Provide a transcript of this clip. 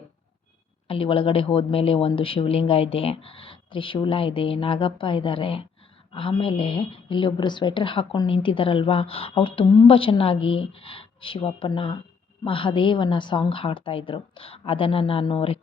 ಅಲ್ಲಿ ಒಳಗಡೆ ಹೋದ್ಮೇಲೆ ಒಂದು ಶಿವಲಿಂಗ ಇದೆ, ತ್ರಿಶೂಲ ಇದೆ, ನಾಗಪ್ಪ ಇದ್ದಾರೆ. ಆಮೇಲೆ ಇಲ್ಲೊಬ್ಬರು ಸ್ವೆಟರ್ ಹಾಕ್ಕೊಂಡು ನಿಂತಿದ್ದಾರಲ್ವ, ಅವ್ರು ತುಂಬ ಚೆನ್ನಾಗಿ ಶಿವಪ್ಪನ ಮಹಾದೇವನ ಸಾಂಗ್ ಹಾಡ್ತಾಯಿದ್ರು. ಅದನ್ನು ನಾನು.